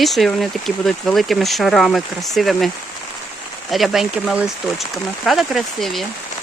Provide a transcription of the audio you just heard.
І вони такі будуть великими шарами, красивими рябенькими листочками. Правда, красиві?